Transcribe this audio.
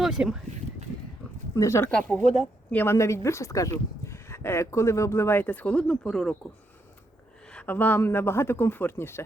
Зовсім не жарка погода. Я вам навіть більше скажу, коли ви обливаєтесь в холодну пору року, вам набагато комфортніше.